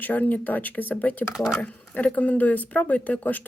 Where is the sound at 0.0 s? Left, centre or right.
Left.